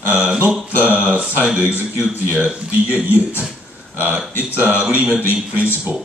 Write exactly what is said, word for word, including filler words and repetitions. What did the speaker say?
Uh, not uh, signed execute the uh, D A yet. Uh, it's an agreement in principle.